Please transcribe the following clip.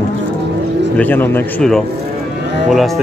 Lekin undan kuchliroq. Bolasi.